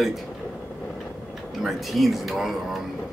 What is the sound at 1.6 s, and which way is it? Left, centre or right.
Speech, centre.